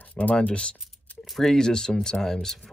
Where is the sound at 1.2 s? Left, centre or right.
Centre.